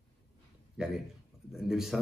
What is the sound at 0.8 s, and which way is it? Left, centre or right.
A man's voice, centre.